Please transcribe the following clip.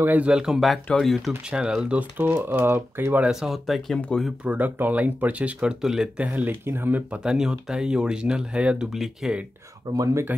Guys, welcome back to our YouTube channel. दोस्तों, कई बार ऐसा होता है कि हम कोई भी product online purchase कर तो लेते हैं, लेकिन हमें पता नहीं होता है ये ओरिजिनल है या डुप्लीकेट, और मन में कहीं।